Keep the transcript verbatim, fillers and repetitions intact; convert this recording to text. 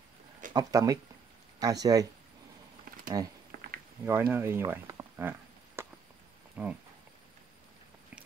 Optamic a xê. Đây, gói nó y như vậy. À.